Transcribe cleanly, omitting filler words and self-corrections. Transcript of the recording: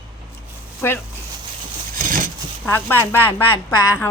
เผ็ด ผักบ้านบ้านบ้านป่าเฮา